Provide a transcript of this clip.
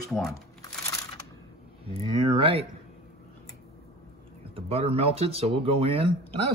One. All right. Got the butter melted, so we'll go in. And I